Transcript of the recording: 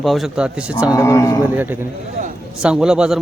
पाहू शकता, अतिशय चांगल्या क्वालिटीचे बैल या ठिकाणी सांगोला बाजार.